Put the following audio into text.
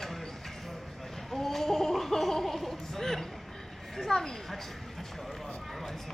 오. 추삼이. 같이 얼마.